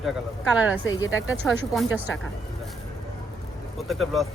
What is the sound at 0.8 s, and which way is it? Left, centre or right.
Speech, left.